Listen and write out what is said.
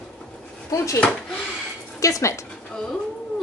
Punchi. Kismet. Oh.